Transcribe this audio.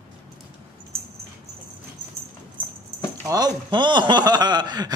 Oh.